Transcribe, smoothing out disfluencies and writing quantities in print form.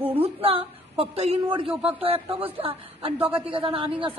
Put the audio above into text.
कोणूच ना, फक्त इनवर्ड घेवपाक तो एकटो बसला आनी दोगा तिगा जाणां आनीक आसा.